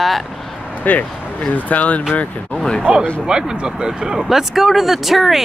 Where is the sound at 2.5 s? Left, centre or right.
Centre.